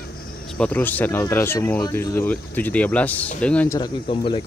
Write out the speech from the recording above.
Support terus channel Teras Sumul 713 dengan cara klik tombol like.